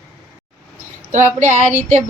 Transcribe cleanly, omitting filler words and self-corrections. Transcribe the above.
તો આપણે આ રીતે.